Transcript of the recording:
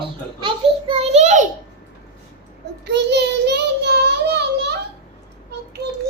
Happy.